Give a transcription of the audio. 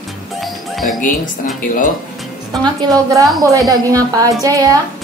Daging setengah kilo. Setengah kilogram, boleh daging apa aja ya.